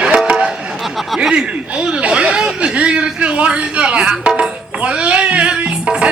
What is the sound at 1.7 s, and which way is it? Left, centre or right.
A man's voice, right.